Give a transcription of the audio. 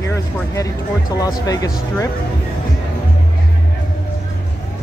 Here as we're heading towards the Las Vegas Strip.